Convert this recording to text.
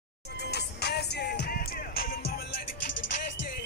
Working with some ass, yeah. Little mama like to keep it nasty.